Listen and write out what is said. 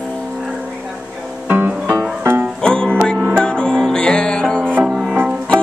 Old MacDonald, he had a farm.